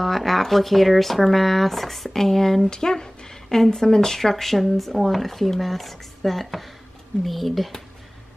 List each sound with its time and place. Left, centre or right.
0.0 s speech: centre
2.7 s speech: centre